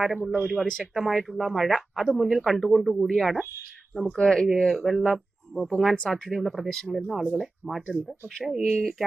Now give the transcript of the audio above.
ഒരു അതിശക്തമായിട്ടുള്ള മഴ അത് മുന്നിൽ കണ്ടുകൊണ്ടുകൂടിയാണ് നമുക്ക് ഈ വെള്ളം പൊങ്ങാൻ സാധ്യതയുള്ള പ്രദേശങ്ങളിൽ നിന്ന് ആളുകളെ മാറ്റുന്നത്. പക്ഷേ ഈ